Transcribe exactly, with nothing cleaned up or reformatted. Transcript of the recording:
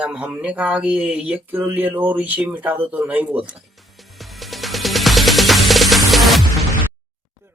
हम- हमने कहा कि ये एक किलो ले लो और इसे मिटा दो, तो नहीं बोलता.